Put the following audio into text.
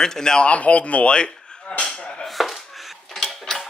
And now I'm holding the light.